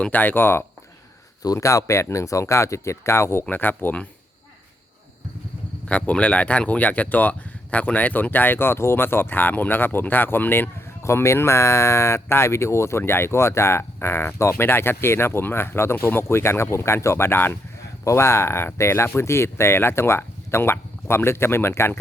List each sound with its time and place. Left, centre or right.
0.0 s speech: left
1.5 s speech: left
3.5 s speech: left
5.9 s speech: centre
11.0 s speech: left